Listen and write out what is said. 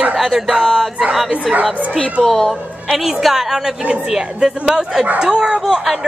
With other dogs and obviously loves people. And he's got, I don't know if you can see it, this most adorable under.